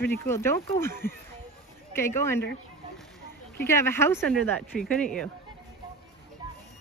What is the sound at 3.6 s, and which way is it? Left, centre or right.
Speech, centre.